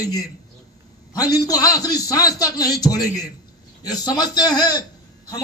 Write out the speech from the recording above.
हम इनको आखिरी सांस तक नहीं छोड़ेंगे। ये समझते हैं। हम।